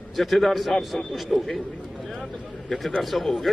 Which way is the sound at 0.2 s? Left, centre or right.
Centre.